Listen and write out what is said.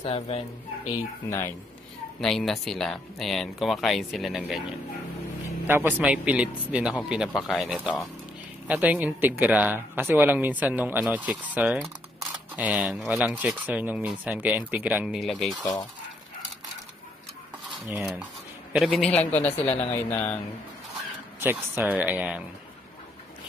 7, 8, 9. 9 na sila. Ayan, kumakain sila ng ganyan. Tapos may pellets din akong pinapakain ito. Ito yung Integra. Kasi walang minsan nung ano, Chicser. Ayan, walang Chicser nung minsan. Kaya Integra ang nilagay ko. Ayan. Pero binihilan ko na sila na ngayon ng Chicser. Ayan.